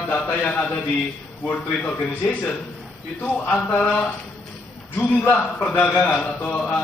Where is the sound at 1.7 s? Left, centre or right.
Left.